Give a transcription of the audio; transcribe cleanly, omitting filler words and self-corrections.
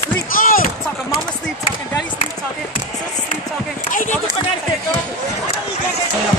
Sleep. Oh! Talking mama sleep talking, daddy sleep talking, sister sleep talking. Hey, get the fuck out of here, girl.